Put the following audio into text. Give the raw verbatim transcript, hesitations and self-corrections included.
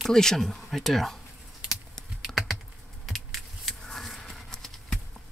Glaceon right there.